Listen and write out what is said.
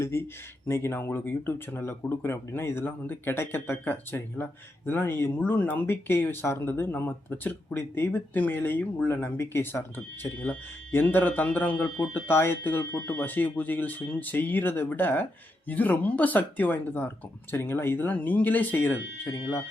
எழுதி இன்றைக்கி நான் உங்களுக்கு யூடியூப் சேனலில் கொடுக்குறேன் அப்படின்னா இதெல்லாம் வந்து கிடைக்கத்தக்க, சரிங்களா? இதெல்லாம் முழு நம்பிக்கை சார்ந்தது, நம்ம வச்சிருக்கக்கூடிய தெய்வத்து மேலேயும் உள்ள நம்பிக்கை சார்ந்தது, சரிங்களா? எந்திர தந்திரங்கள் போட்டு தாயத்துகள் போட்டு வசிய பூஜைகள் செய்கிறத விட இது ரொம்ப சக்தி வாய்ந்ததாக இருக்கும், சரிங்களா? இதெல்லாம் நீங்களே செய்கிறது, சரிங்களா?